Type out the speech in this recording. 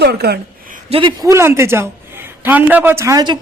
দরকার যদি ফুল আনতে চাও। ঠান্ডা বা ছায়াযুক্ত।